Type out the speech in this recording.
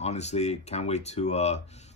Honestly, can't wait to